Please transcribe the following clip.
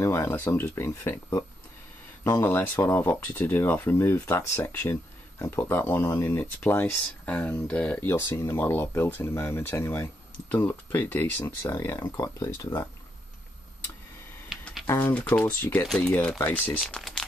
Anyway, unless I'm just being thick, but nonetheless, what I've opted to do, I've removed that section and put that one on in its place, and you'll see in the model I've built in a moment anyway. It does look pretty decent, so yeah, I'm quite pleased with that. And of course you get the bases.